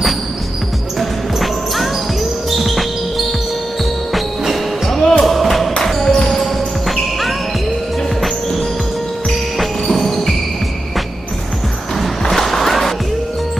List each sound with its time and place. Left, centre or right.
0.9 s music: centre
9.6 s music: centre
12.0 s music: centre